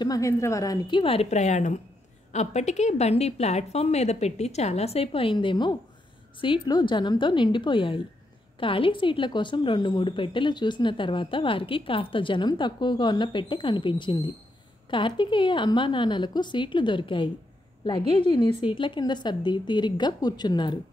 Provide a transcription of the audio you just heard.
రాజమహేంద్రవరానికి వారి ప్రయాణం. అప్పటికే బండి ప్లాట్ఫామ్ మీద పెట్టి చాలాసేపు అయిందేమో, సీట్లు జనంతో నిండిపోయాయి. ఖాళీ సీట్ల కోసం 2-3 పెట్టెలు చూసిన తర్వాత వారికి కాస్త జనం తక్కువగా ఉన్న పెట్టె కనిపించింది. కార్తికేయ అమ్మా నాన్నలకు సీట్లు దొరికాయి. లగేజీని సీట్ల కింద సర్ది తీరిగ్గా కూర్చున్నారు.